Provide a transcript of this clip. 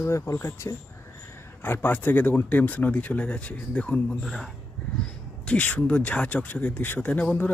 ফল খাচ্ছে। আর পাশ থেকে দেখুন টেমস নদী চলে গেছে। দেখুন বন্ধুরা, কি সুন্দর ঝাঁ চকচকে দৃশ্য, তাই না বন্ধুরা?